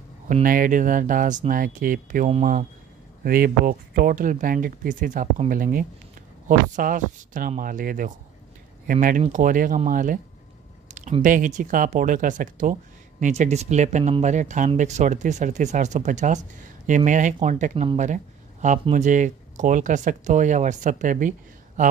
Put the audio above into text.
और नए Adidas, Nike, Puma, Reebok, total branded pieces आपको मिलेंगे और साफ़ सुथरा माल है। ये देखो, ये मेड इन कोरिया का माल है। बेहिचक आप ऑर्डर कर सकते हो। नीचे डिस्प्ले पे नंबर है 9813838850, ये मेरा ही कॉन्टैक्ट नंबर है। आप मुझे कॉल कर सकते हो या व्हाट्सएप पे भी। आप।